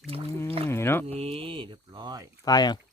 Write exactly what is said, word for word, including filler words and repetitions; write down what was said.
อืมนี่เนาะ นี่เรียบร้อย ปลายัง